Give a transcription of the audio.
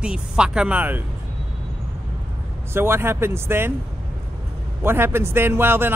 Defucker mode. So what happens then? What happens then? Well, then